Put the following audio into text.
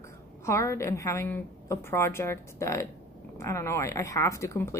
Hard and having a project that, I don't know, I have to complete.